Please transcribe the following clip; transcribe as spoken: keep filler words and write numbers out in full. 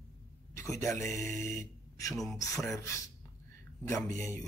Di ko jàllee sunu frère gambien yi.